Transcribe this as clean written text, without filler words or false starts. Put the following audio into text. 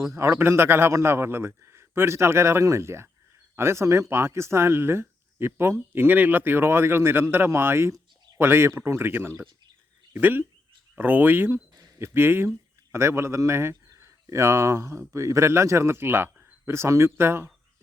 അവിടെ പിന്നെ എന്താ കലാപം ഉണ്ടാവാനുള്ളത്? പേടിച്ചിട്ട് ആൾക്കാർ ഇറങ്ങണില്ല. അതേസമയം പാകിസ്ഥാനിൽ ഇപ്പം ഇങ്ങനെയുള്ള തീവ്രവാദികൾ നിരന്തരമായി കൊല ചെയ്യപ്പെട്ടുകൊണ്ടിരിക്കുന്നുണ്ട്. ഇതിൽ റോയും FBIയും അതേപോലെ തന്നെ ഇവരെല്ലാം ചേർന്നിട്ടുള്ള ഒരു സംയുക്ത